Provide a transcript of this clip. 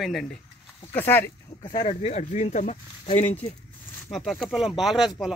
పోయిందండి. ఒక్కసారి అటు చూపించమ్మా పైనుంచి. మా పక్క పొలం బాలరాజు పొలం.